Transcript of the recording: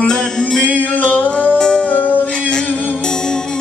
Let me love you.